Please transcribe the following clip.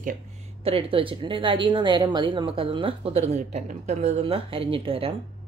ഇത്ര എടുത്ത് വെച്ചിട്ടുണ്ട്. ഇത് അരിയുന്ന നേരം മതി നമുക്കതൊന്ന് കുതിർന്ന് കിട്ടാൻ. നമുക്കതൊന്ന് അരിഞ്ഞിട്ട് വരാം.